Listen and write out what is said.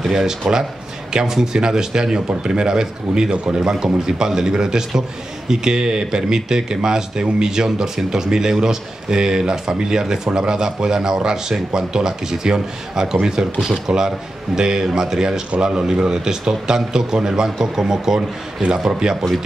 Material escolar, que han funcionado este año por primera vez unido con el Banco Municipal del Libro de Texto y que permite que más de 1.200.000 euros las familias de Fuenlabrada puedan ahorrarse en cuanto a la adquisición al comienzo del curso escolar del material escolar, los libros de texto, tanto con el banco como con la propia política.